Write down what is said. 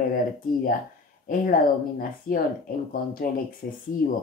Pervertida es la dominación, el control excesivo.